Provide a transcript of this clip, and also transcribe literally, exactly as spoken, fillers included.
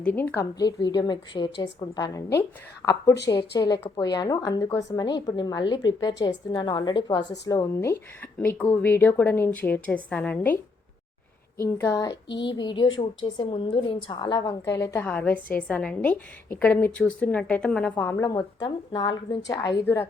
నేను complete video మీకు share చేసుకుంటానండి. అప్పుడు షేర్ చేయలేకపోయాను, అందుకోసమని ఇప్పుడు నేను మళ్ళీ ప్రిపేర్ చేస్తున్నాను. ఆల్రెడీ ప్రాసెస్లో ఉంది. మీకు వీడియో కూడా నేను షేర్ చేస్తానండి. ఇంకా ఈ వీడియో షూట్ చేసే ముందు నేను చాలా వంకాయలు అయితే హార్వెస్ట్ చేశానండి. ఇక్కడ మీరు చూస్తున్నట్టయితే మన ఫామ్లో మొత్తం నాలుగు నుంచి ఐదు రకాల.